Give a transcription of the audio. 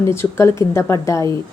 కొన్ని చుక్కలు కింద పడ్డాయి.